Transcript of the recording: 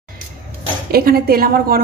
এখানে তেল আমার গরম।